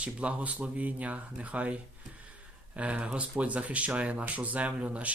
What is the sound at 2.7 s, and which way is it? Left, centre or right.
Speech, right.